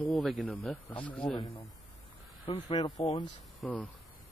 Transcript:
Rohr weggenommen, hä? Hast du Am Rohr gesehen? weggenommen. 5 Meter vor uns. Hm.